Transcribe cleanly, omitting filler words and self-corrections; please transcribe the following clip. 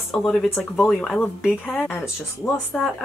A lot of its like volume. I love big hair and it's just lost that.